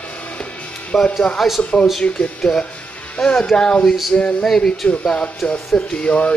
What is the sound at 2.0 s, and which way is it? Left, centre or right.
Speech, left.